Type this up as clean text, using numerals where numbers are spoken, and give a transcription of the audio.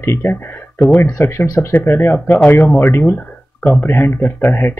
ठीक है, तो वो इंस्ट्रक्शन सबसे पहले आपका IO module comprehend करता है।